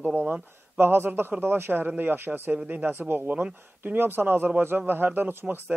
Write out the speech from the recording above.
Dolanan və hazırda Xırdalan şəhərində yaşayan Sevindik Nəsiboğlunun Dünyam Sənə Azərbaycan və Hərdən Uçmaq İstəyirəm.